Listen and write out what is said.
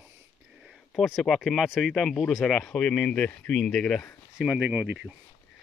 Forse qualche mazza di tamburo sarà ovviamente più integra, si mantengono di più.